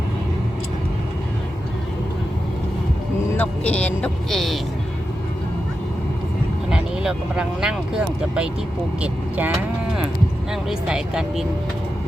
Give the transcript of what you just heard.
นกเอ็นนกเอ ขณะนี้เรากำลังนั่งเครื่องจะไปที่ภูเก็ตจ้า นั่งด้วยสายการบิน